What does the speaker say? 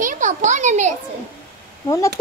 Hippopotamus. No, not.